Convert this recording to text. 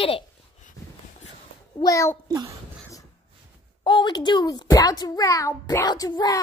It. Well, all we can do is bounce around, bounce around.